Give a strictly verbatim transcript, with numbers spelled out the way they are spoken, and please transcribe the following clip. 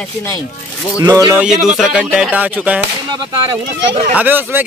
ऐसी नहीं। No no ये दूसरा कंटेंट आ चुका है। मैं बता रहा हूँ ना। अबे उसमें।